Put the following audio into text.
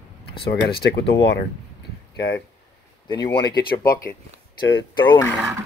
So I got to stick with the water, okay? Then you want to get your bucket to throw them in.